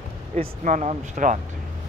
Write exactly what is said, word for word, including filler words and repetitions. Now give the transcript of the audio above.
Ist man am Strand.